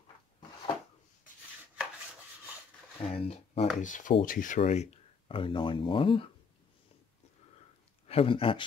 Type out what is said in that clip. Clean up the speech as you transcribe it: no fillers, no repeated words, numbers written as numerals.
And that is 43091. Haven't actually